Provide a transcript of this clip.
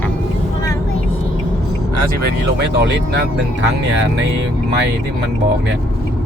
51 กิโลเมตรต่อลิตรนะหนึ่งถังเนี่ยในไมล์ที่มันบอกเนี่ย